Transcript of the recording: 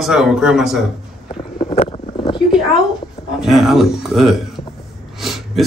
Myself, record myself. Can you get out? Yeah, I look good. It's